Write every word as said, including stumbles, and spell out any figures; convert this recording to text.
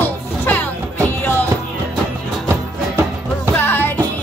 Champion. Riding.